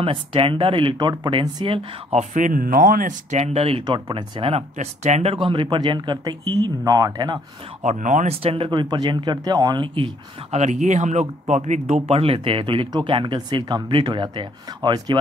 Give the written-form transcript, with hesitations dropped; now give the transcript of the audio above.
हम standard electrode potential और फिर non standard electrode potential, है ना। तो स्टैंडर्ड को हम रिप्रेजेंट करते हैं ई नॉट, है ना, और नॉन स्टैंडर्ड को रिप्रेजेंट करते हैं ओनली ई। अगर ये हम लोग टॉपिक दो पढ़ लेते हैं तो electrochemical cell complete हो जाते हैं। और इसके बाद।